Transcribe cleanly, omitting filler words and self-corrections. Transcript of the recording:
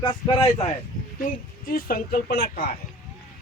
विकास करायचा आहे, तुमची संकल्पना काय आहे?